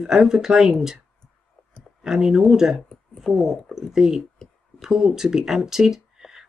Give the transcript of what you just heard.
Overclaimed, and in order for the pool to be emptied,